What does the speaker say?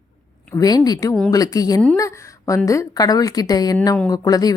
வேண்டிட்டு உங்களுக்கு என்ன வந்து கடவுள்கிட்ட என்ன உங்கள் குலதெய்வ.